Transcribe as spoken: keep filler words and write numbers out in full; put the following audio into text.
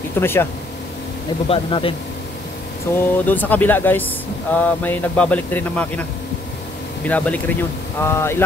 Ito na siya. Naibaba na natin. So doon sa kabila guys, uh, may nagbabalik rin ng makina. Binabalik rin yun. Uh,